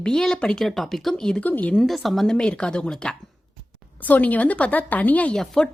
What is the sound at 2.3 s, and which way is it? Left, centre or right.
Speech, centre.